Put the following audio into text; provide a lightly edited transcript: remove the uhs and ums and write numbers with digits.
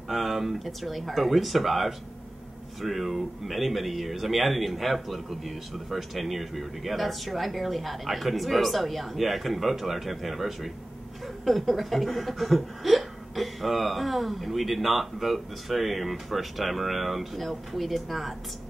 It's really hard. But we've survived through many, many years. I mean, I didn't even have political views for the first 10 years we were together. That's true. I barely had any. I couldn't vote. We were so young. Yeah, I couldn't vote till our 10th anniversary. Right. And we did not vote the same first time around. Nope, we did not.